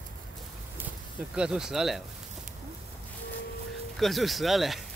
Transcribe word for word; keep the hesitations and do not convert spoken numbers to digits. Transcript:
这割出蛇来了，割出蛇来。